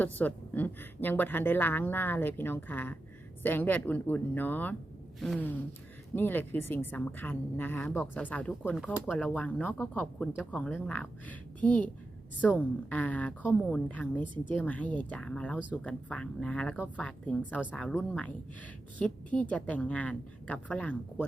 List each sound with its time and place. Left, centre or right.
0.0 s a woman's voice: centre